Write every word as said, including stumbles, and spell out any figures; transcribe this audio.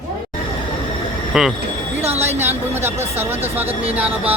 Beed online ज्ञानभूमीमध्ये आपलं सर्वांचं स्वागत. मी ज्ञानोबा.